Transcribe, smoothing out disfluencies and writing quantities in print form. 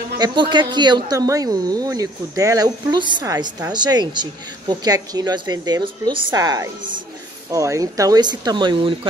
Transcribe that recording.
É porque aqui é o tamanho único dela, é o plus size, tá, gente? Porque aqui nós vendemos plus size. Ó, então esse tamanho único.